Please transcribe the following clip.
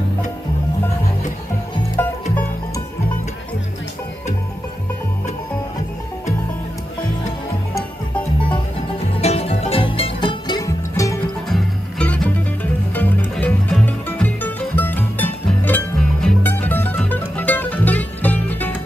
(no speech)